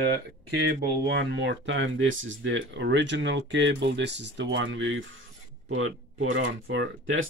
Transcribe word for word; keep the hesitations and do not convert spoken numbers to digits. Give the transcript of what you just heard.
Uh, cable one more time. This is the original cable. This is the one we've put put on for test.